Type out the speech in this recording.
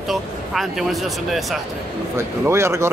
Ante una situación de desastre. Perfecto, lo voy a recorrer.